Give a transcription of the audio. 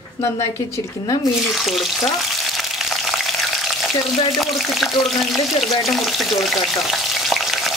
നന്നാക്കി വെച്ചിരിക്കുന്ന മീൻ ഇട്ട് കൊടുക്കുക. ചെറുതായിട്ട് മുറിച്ചിട്ടിട്ട് കൊടുക്കണമെങ്കിൽ ചെറുതായിട്ട് മുറിച്ചിട്ട് കൊടുക്കുക കേട്ടോ.